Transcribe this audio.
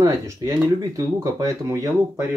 Знаете, что я не любитель лука, поэтому я лук порежу.